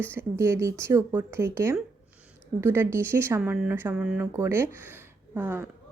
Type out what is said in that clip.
দিয়ে দিচ্ছি ওপর থেকে। দুটা ডিশই সামান্য সামান্য করে।